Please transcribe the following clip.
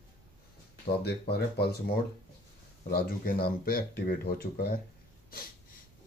तो आप देख पा रहे हैं पल्स मोड राजू के नाम पे एक्टिवेट हो चुका है।